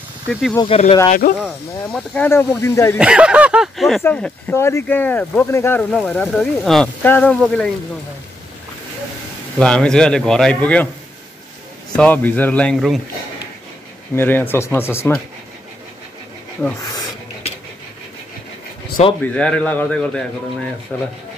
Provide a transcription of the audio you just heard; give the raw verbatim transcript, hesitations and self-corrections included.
त्यति बोकेर लिएर आएको। म त कहाँबाट बोकिदिन्थेँ अहिले, कसम त अलिक कहाँ बोक्ने गाह्रो नभएर मात्र हो कि काँधमा बोकेर ल्याइदिन्छु म। ल हामी चाहिँ अहिले घर आइपुग्यो। सब भिजेर ल्याङरुङ। मेरो यहाँ चस्मा चस्मा सब भिजाएर गर्दै गर्दै आएको त नयाँ।